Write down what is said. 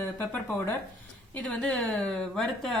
pepper powder, இது வந்து வறுத்த